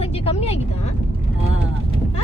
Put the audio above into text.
ಸಂಖ್ಯೆ ಕಮ್ಮಿ ಆಗಿದಾ? ಹಾ.